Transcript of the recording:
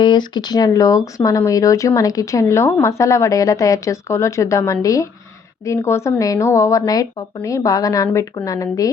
JS kitchen and vlogs. మనం ఈరోజు మన కిచెన్లో మసాలా వడ ఎలా తయారు చేసుకోవాలో చూద్దామండి. దీనికోసం నేను ఓవర్ నైట్ పప్పుని బాగా నానబెట్టుకున్నానండి.